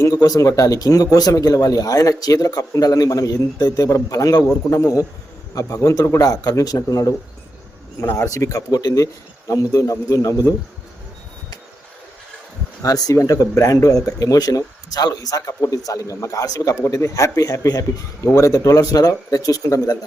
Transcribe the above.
King కోసం కొట్టాలి, king కోసమే గెలవాలి, ఆయన చేతిలో కప్పు ఉండాలని మనం ఎంతైతే మనం బలంగా కోరుకున్నామో ఆ భగవంతుడు కూడా కరుణించినట్టున్నాడు. మన ఆర్సీబీ కప్పు కొట్టింది. నమ్ముదు నమ్ముదు నమ్ముదు. ఆర్సీబీ అంటే ఒక బ్రాండ్, అదొక ఎమోషన్. చాలు, ఈసారి కప్పు కొట్టింది చాలు. ఇంకా మాకు ఆర్సీబీ కప్పు కొట్టింది, happy happy happy. ఎవరైతే ట్రోలర్స్ ఉన్నారో రేపు చూసుకుంటాం మీరంతా.